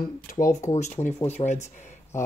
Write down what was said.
12 cores, 24 threads.